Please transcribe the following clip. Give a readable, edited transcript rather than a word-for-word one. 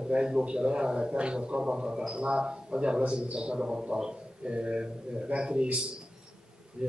Egy blokkja jelenleg tervezett karbantartáson áll, nagyjából 1500 megawattal vett részt.